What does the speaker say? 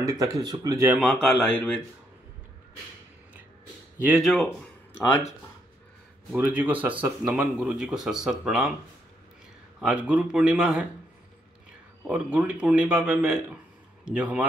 पंडित अखिल शुक्ल, जय महाकाल आयुर्वेद। ये जो आज गुरु जी को सत सत नमन, गुरु जी को सत सत प्रणाम। आज गुरु पूर्णिमा है और गुरु पूर्णिमा पे मैं जो हमारा।